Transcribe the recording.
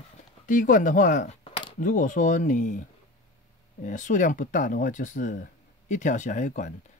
滴灌的话，如果说你数量不大的话，就是一条小黑管。